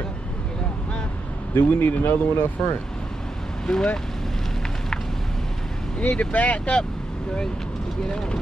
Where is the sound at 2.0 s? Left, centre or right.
Left.